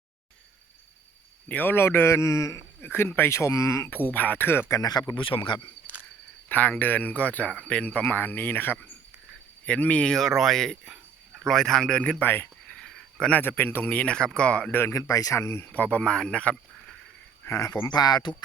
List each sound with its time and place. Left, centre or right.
1.5 s a man's voice: left
2.8 s speech: left
3.8 s speech: left
4.7 s speech: left
5.5 s speech: left
6.5 s speech: left
10.1 s speech: centre
12.7 s cricket: centre
13.4 s speech: left
14.7 s a man's voice: left
14.9 s speech: left
15.4 s a man's voice: left
15.7 s speech: left
17.7 s speech: left